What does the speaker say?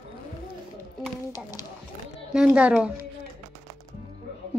なんだろう。なんだろう。